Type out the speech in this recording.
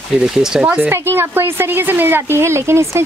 ये देखिए इस टाइप से बॉक्स पैकिंग आपको इस तरीके से मिल जाती है, लेकिन इसमें।